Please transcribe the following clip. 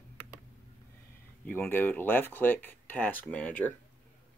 You're going to go left click Task Manager.